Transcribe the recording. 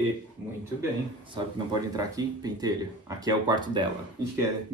Muito bem. Sabe que não pode entrar aqui? Pentelho. Aqui é o quarto dela. A gente quer.